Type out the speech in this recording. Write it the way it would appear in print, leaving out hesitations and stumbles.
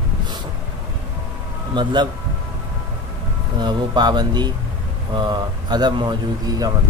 मतलब वो पाबंदी अदम मौजूदगी का मतलब।